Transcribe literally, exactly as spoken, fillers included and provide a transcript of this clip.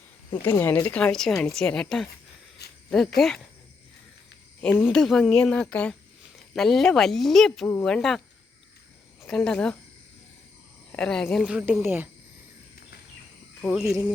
നിങ്ങൾക്ക് ഞാനൊരു കാഴ്ച കാണിച്ചു തരാം കേട്ടോ. ഇതൊക്കെ എന്ത് ഭംഗിയെന്നൊക്കെ, നല്ല വലിയ പൂവ് കണ്ടാ, കണ്ടതോ? ഡ്രാഗൺ ഫ്രൂട്ടിന്റെയാ പൂ വിരിഞ്ഞ്.